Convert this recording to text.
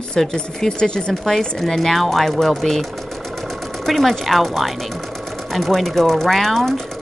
So just a few stitches in place, and then now I will be pretty much outlining. I'm going to go around.